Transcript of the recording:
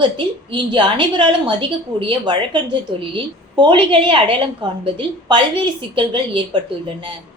இன்று அனைவராலும் மதிக்கக்கூடிய வழக்கறிஞர் தொழிலில் போலிகளை அடையாளம் காண்பதில் பல்வேறு சிக்கல்கள் ஏற்பட்டுள்ளன.